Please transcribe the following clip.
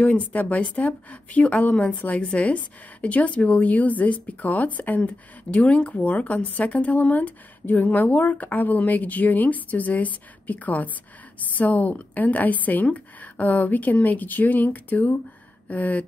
Join step by step few elements like this. Just we will use these picots, and during work on second element, during my work, I will make joinings to these picots. So, and I think we can make joining to